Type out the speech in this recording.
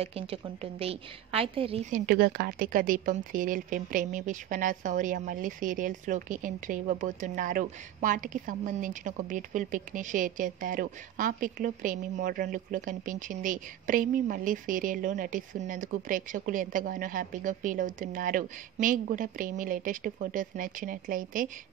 దక్కించుకుంటుంది. అయితే రీసెంట్గా కార్తీక దీపం సీరియల్ ఫేమ్ ప్రేమి విశ్వనాథ్ శౌర్య మళ్ళీ సీరియల్స్లోకి ఎంట్రీ ఇవ్వబోతున్నారు. వాటికి సంబంధించిన ఒక బ్యూటిఫుల్ పిక్ని షేర్ చేశారు. ఆ పిక్లో ప్రేమి మోడర్న్ లుక్లో కనిపించింది. ప్రేమి మళ్ళీ సీరియల్లో నటిస్తున్నందుకు ప్రేక్షకులు ఎంతగానో హ్యాపీగా ఫీల్ అవుతున్నారు. మీకు కూడా ప్రేమి లేటెస్ట్ ఫొటోస్ నచ్చినట్లయితే